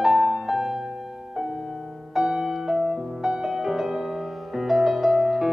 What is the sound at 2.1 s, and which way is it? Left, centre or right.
Music, centre.